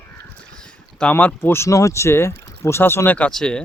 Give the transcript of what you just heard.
তা আমার প্রশ্ন হচ্ছে প্রশাসনের কাছে।